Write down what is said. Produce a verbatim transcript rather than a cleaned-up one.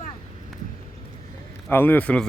Anlıyorsunuz.